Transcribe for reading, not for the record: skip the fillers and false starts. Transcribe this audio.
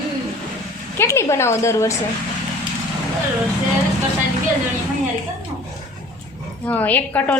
કેટલી બનાવો દર વર્ષે? દર વર્ષે કટાની બે જણી મહિયારી કરી. હા, એક કટોરી.